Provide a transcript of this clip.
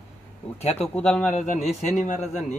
খেত কোদাল মারা জানি, সেনি মারা জানি।